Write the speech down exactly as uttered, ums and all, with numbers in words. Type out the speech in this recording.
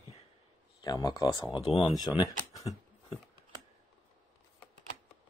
山川さんはどうなんでしょうね。